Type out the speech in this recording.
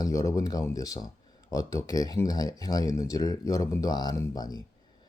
여러분 가운데서 어떻게 행하였는지를 여러분도 아는 바니.